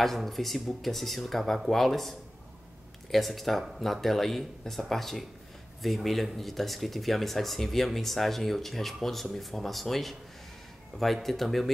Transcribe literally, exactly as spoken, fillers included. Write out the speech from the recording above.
Página no Facebook, que é Cicino Cavaco Aulas. Essa que está na tela aí, nessa parte vermelha onde está escrito enviar mensagem, se envia mensagem eu te respondo sobre informações. Vai ter também o meu